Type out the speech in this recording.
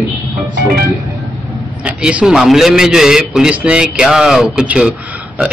हाथ सौंप दिया है। इस मामले में जो है पुलिस ने क्या कुछ?